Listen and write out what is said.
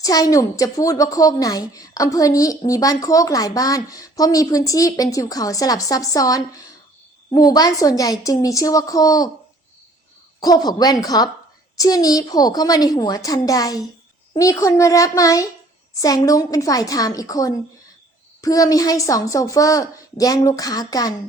ชายหนุ่มจะพูดว่าโคกไหน อำเภอนี้มีบ้านโคกหลายบ้าน เพราะมีพื้นที่เป็นทิวเขาสลับซับซ้อน หมู่บ้านส่วนใหญ่จึงมีชื่อว่าโคก โคกผักแว่นครับ ชื่อนี้โผล่เข้ามาในหัวทันใด มีคนมารับไหม แสงลุงเป็นฝ่ายถามอีกคน เพื่อไม่ให้สองโซเฟอร์แย่งลูกค้ากัน